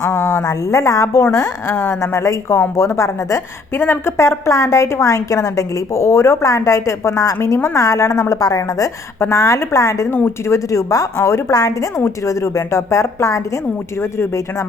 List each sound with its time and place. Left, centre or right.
0.0 s a sound: left
0.4 s a woman's voice: left
3.8 s a woman's voice: left
7.4 s a woman's voice: left
9.3 s a woman's voice: left
10.2 s a woman's voice: left
11.2 s a woman's voice: left
11.9 s a woman's voice: left
14.0 s speech: left